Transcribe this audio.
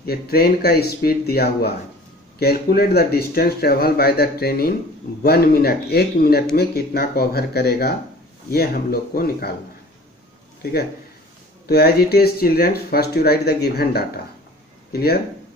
ये ट्रेन का स्पीड दिया हुआ है। Calculate the distance travel by the train in 1 minute. 1 minute में कितना कवर करेगा ये हम लोग को निकालना है, ठीक है। तो as it is children, first you write the given data, clear.